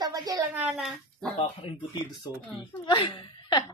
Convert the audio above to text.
Tama dyan lang, ana. Parang embutido, Sophie.